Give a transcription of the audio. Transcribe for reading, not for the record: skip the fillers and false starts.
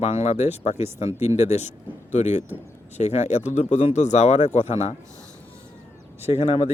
বাংলাদেশ, পাকিস্তান তিনটে দেশ তৈরি হতো। সেখানে এতদূর পর্যন্ত যাওয়ার কথা না। সেখানে আমাদের।